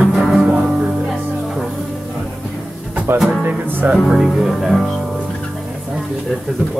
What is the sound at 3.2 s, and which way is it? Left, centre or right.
Music, right.